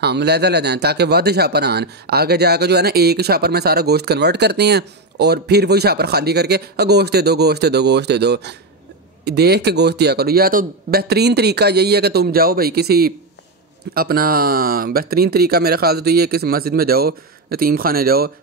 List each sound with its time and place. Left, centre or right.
0.0 s speech: right